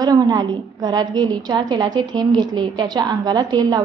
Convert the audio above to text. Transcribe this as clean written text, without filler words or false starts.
बरं म्हणाली. घरात गेली. चार तेलाचे थेंब घेतले. त्याच्या अंगाला तेल लावले.